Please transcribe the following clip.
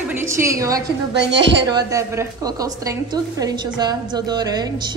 Bonitinho, aqui no banheiro a Débora colocou os trem tudo pra gente usar desodorante.